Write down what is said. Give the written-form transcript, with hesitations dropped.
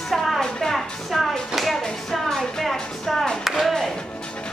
Side, back, side, together, side, back, side. Good.